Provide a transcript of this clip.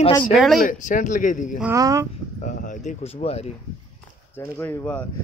Saint लगाई दी। हाँ। हाँ, हाँ, देख खुशबू आ रही है। जण कोई वा।